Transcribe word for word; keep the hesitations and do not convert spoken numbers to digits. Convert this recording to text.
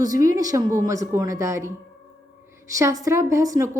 तुजवीण शंभू मज कोण दारी. शास्त्राभ्यास नको.